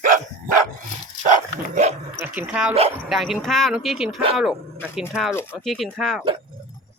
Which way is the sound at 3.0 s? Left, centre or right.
Centre.